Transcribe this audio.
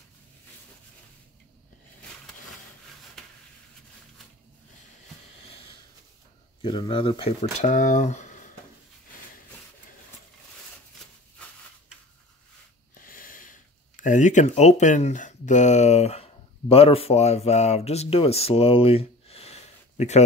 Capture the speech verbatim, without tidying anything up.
Get another paper towel. And you can open the butterfly valve. Just do it slowly because